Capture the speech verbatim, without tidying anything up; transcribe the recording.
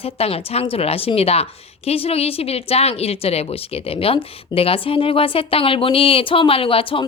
새 땅을 창조를 하십니다. 계시록 이십일 장 일 절에 보시게 되면 내가 새 하늘과 새 땅을 보니 처음 하늘과 처음